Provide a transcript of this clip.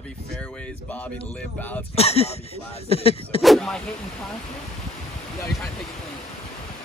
Bobby fairways, Bobby lip outs, and Bobby flat sticks. So Am I hitting conscious? No, you're trying to pick it clean.